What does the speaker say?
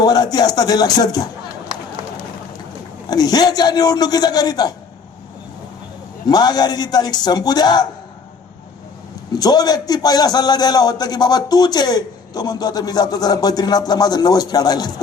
वराती असतात, हे लक्षात घ्या. आणि हेच या निवडणुकीचं गणित आहे. माघारीची तारीख संपू द्या. जो व्यक्ती पहिला सल्ला द्यायला होता की बाबा तूच आहे, तो म्हणतो आता मी जातो जरा बद्रीनाथला माझं नवस फेडायला.